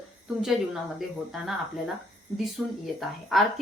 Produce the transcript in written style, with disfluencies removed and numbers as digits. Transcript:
तुमच्या जीवनामध्ये होताना आपल्याला दिसून येत आहे. आर्थिक.